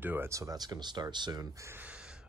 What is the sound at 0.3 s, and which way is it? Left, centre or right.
Speech, right.